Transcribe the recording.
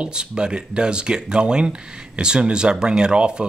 But it does get going. As soon as I bring it off of